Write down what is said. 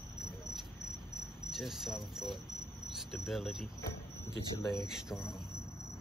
You know, just something for stability. Get your legs strong.